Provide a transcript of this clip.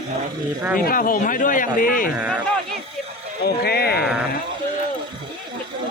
มีผ้า มีผ้าห่มให้ด้วยอย่างดี ครับ โอเค ครับ นะฮะ